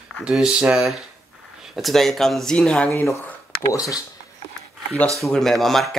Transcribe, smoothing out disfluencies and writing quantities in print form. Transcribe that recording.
Dus zodat je kan zien hangen hier nog posters. Die was vroeger mijn mama.